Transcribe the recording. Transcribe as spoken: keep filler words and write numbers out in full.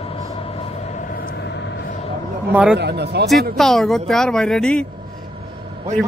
मारो चित्ता होगो तैयार भाई, रेडी।